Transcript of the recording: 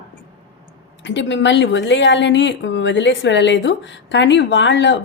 అంటే మిమ్మల్ని వదిలేయాలని వదిలేసి వెళ్ళలేదు, కానీ వాళ్ళ